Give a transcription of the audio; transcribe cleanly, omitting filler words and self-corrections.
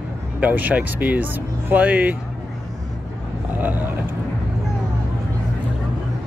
That was Shakespeare's play.